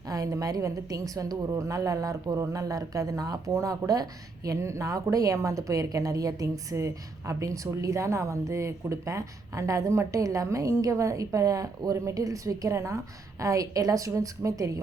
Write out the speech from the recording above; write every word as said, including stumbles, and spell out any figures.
இந்த மாதிரி வந்து திங்ஸ் வந்து ஒரு ஒரு நாள் நல்லாயிருக்கும், ஒரு ஒரு நாள் நல்லா இருக்காது. நான் போனால் கூட என் நான் கூட ஏமாந்து போயிருக்கேன் நிறைய திங்ஸு அப்படின்னு சொல்லி தான் நான் வந்து கொடுப்பேன். அண்ட் அது மட்டும் இல்லாமல் இங்கே வ இப்போ ஒரு மெட்டீரியல்ஸ் விற்கிறேன்னா எல்லா ஸ்டூடெண்ட்ஸ்க்குமே தெரியும்.